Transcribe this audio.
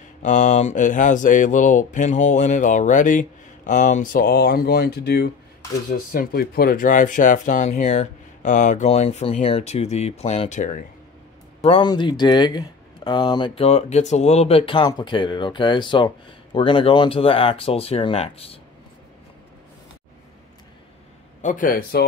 It has a little pinhole in it already. So all I'm going to do is just simply put a drive shaft on here, going from here to the planetary. From the dig, it gets a little bit complicated, okay? So we're going to go into the axles here next. Okay, so